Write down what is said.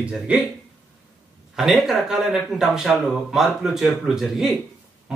జరిగి అనేక రకాలైనటువంటి అంశాల్లో మార్పులు చేర్పులు జరిగి.